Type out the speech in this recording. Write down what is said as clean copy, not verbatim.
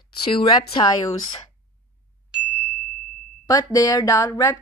To reptiles. But they are not reptiles.